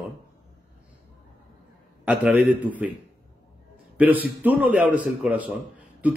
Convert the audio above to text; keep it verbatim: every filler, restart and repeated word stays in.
A través de tu fe. Pero si tú no le abres el corazón, tú